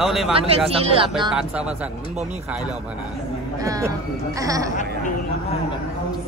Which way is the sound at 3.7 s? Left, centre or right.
Centre.